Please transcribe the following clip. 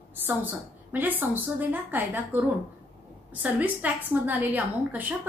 संसद. म्हणजे संसदेला कायदा करून सर्व्हिस टॅक्समधून आलेली अमाऊंट कशा.